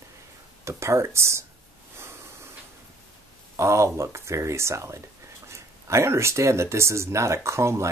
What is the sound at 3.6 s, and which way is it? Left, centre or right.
Speech, right.